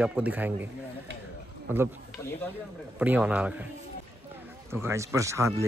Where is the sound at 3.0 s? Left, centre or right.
Centre.